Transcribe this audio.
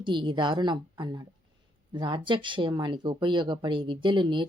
ఈ దారుణం అన్నాడు. రాజ్యక్షేమానికి ఉపయోగపడే విద్యలు.